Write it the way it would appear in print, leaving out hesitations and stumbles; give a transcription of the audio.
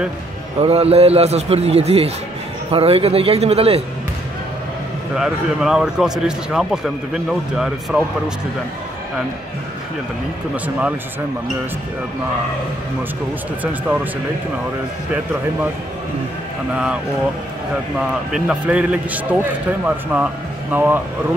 Það var leiðilegasta spurningin til þín. Fara Haukarnir í gegnum þetta lið? Það er, ég meina, það væri gott fyrir íslenska handbolta ef myndi vinna úti, það er frábær úrslit en ég held að líkurnar sem Alingsås heima, mér finnst, hérna, maður sko úrslit seinustu ára sér leikina, þá eru betra heima. Þannig að, og hérna, vinna fleiri leiki stórt heima er svona, ná að rúlla.